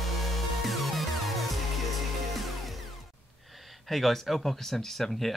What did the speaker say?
Hey guys, LParker77 here,